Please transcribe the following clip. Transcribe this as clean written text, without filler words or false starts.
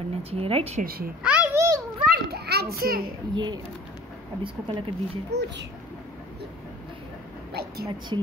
करना चाहिए, right शीर्षी? Okay, ये अब इसको कलर कर दीजिए। मछली।